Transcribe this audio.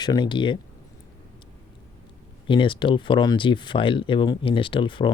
অপশনে গিয়ে install from zip file এবং ইনস্টল ফ্রম।